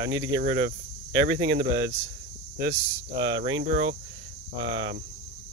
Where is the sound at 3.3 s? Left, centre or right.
Right.